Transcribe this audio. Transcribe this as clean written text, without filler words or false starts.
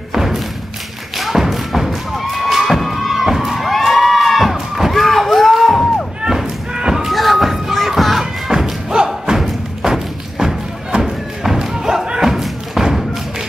Get it, Wiz Khalifa!